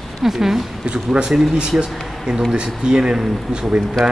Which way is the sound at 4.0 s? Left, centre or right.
Centre.